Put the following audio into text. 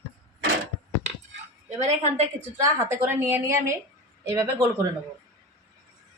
এবারে এখান থেকে কিছুটা হাতে করে নিয়ে নিয়ে আমি এইভাবে গোল করে নেব।